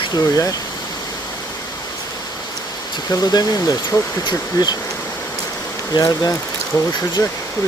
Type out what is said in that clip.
Yer. Tıkalı demeyeyim de çok küçük bir yerden kavuşacak.